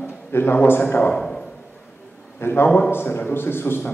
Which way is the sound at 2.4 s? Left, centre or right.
Left.